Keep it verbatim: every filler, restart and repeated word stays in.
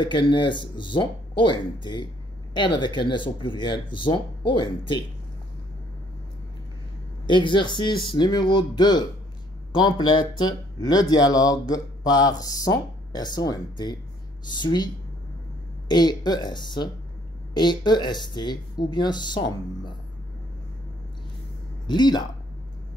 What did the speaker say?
Avec un S, ont, O N T. Elles avec un S au pluriel, ont, O N T. Exercice numéro deux. Complète le dialogue par sont, S O N T, suis et E S, et E S T ou bien somme. Lila.